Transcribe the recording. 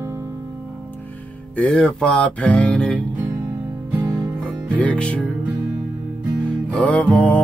If I painted a picture of all.